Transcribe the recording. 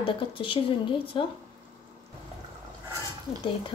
अर्ध कच्चं शिजून घ्यायचं. आता इथं.